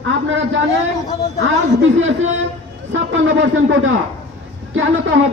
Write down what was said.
আপনারা জানেন আজ বিসিএস 56% কোটা কেন তা হবে?